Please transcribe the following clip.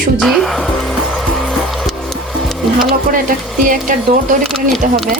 সুজি ভালো করে এটা দিয়ে একটা ডো তৈরি করে নিতে হবে।